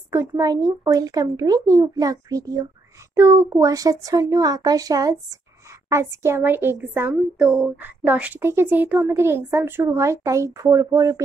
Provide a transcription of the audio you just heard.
Good morning, welcome to a new blog video. তো কুয়াশাচ্ছন্ন আকাশ আজকে আমার এক্সাম। তো 10টা থেকে যেহেতু আমাদের এক্সাম শুরু হয়, তাই ভোর ভোর।